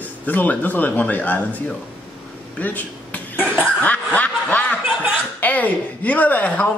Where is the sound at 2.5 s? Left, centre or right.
Left.